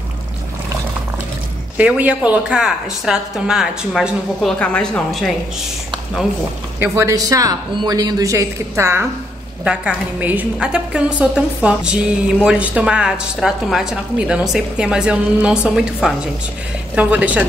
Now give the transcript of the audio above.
Eu ia colocar extrato de tomate, mas não vou colocar mais não, gente. Não vou. Eu vou deixar o molhinho do jeito que tá, da carne mesmo. Até porque eu não sou tão fã de molho de tomate, extrato de tomate na comida. Não sei porquê, mas eu não sou muito fã, gente. Então eu vou deixar